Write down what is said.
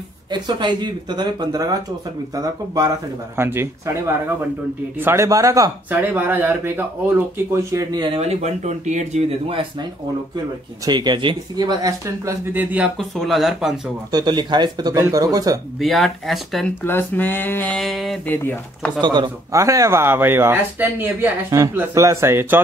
128 GB बिकता था 15 का, 64 बिकता था आपको 12, 12.5। हाँ जी। 12.5 का 128। 12.5 का? 12,500 रुपए का, ऑल ओके, कोई शेड नहीं रहने वाली। 128 GB दे दूंगा S9, all okay working. ठीक है जी। इसी के बाद S10 plus भी दे दिया आपको 16,500 का। तो लिखा है इस पे, तो कम करो कुछ। भैया S10 plus में दे दिया कुछ तो करो। अरे वाह भाई वाह। S10 नहीं है भैया, S10 plus. Plus है ये।